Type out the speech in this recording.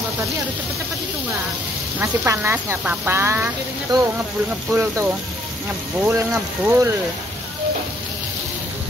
Mbak Barli harus cepet-cepet itu, Mbak. Masih panas nggak apa-apa. Tuh ngebul-ngebul tuh. Ngebul-ngebul.